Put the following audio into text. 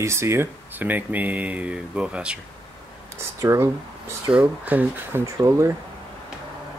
ECU to make me go faster. Strobe controller.